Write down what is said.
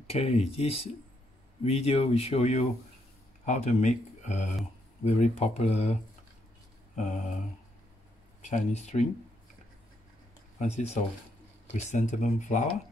Okay, this video will show you how to make a very popular Chinese drink. Consists of chrysanthemum flower.